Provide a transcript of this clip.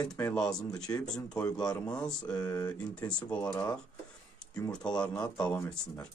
Etmək lazımdır ki, bizim toyuqlarımız intensiv olaraq yumurtalarına davam etsinlər.